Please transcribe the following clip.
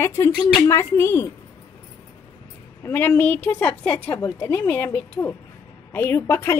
छुन छुन बदमाश नहीं, मेरा मीठू सबसे अच्छा बोलते नहीं, मेरा मिठू। आई रूपा खाली।